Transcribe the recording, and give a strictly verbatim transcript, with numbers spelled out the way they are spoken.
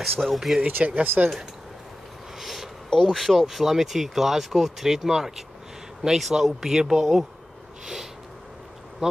This little beauty, check this out. Allsops Limited Glasgow trademark. Nice little beer bottle.